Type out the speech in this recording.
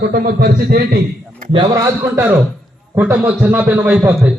కుటుంబం పరిస్థితి ఏంటి? ఎవరు ఆదుకుంటారో? కుటుంబం చిన్న భిన్నం అయిపోద్ది.